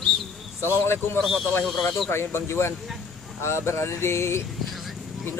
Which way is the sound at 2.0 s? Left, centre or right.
Left.